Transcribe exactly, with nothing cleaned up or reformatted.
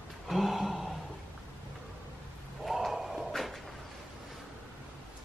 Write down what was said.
Oh.